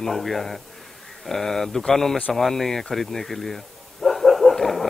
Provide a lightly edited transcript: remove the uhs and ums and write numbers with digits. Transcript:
हो गया है, दुकानों में सामान नहीं है खरीदने के लिए।